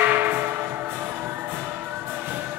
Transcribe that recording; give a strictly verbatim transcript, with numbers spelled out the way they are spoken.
(no speech)